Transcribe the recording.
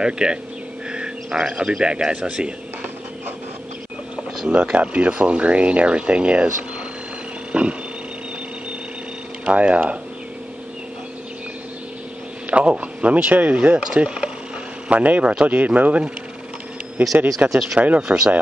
Okay. All right, I'll be back, guys. I'll see you. Just look how beautiful and green everything is. Oh, let me show you this too. My neighbor, I told you he's moving. He said he's got this trailer for sale.